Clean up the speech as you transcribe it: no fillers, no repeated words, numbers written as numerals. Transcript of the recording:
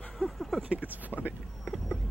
I think it's funny.